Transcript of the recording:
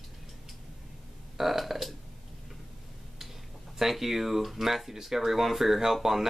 Thank you, Matthew Discovery 1, for your help on